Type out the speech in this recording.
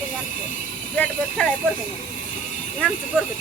आमचं bat ball खेळाय पोरगं, हे आमचं पोरगं.